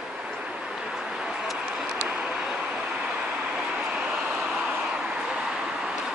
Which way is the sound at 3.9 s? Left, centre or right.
Right.